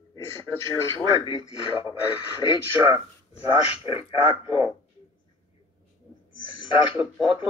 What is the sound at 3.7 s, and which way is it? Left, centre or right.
Speech, left.